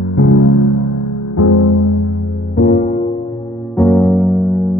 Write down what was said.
(no speech)